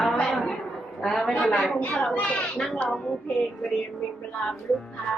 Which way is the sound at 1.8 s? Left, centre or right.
Left.